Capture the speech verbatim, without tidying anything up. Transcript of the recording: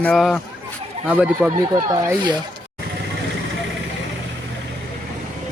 અને આ બધી પબ્લિકો તો આવી ગયા.